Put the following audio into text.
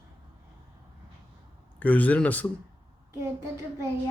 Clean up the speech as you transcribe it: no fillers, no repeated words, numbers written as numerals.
Gözleri nasıl? Gözleri beyaz.